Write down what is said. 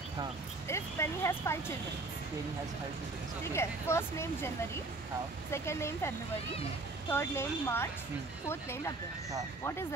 हाँ. If Penny has five children, Penny has five children. ठीक है, first name January, हाँ. Second name February, third name March, fourth name April. हाँ. What is